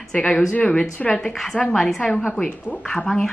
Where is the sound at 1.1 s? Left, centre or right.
Centre.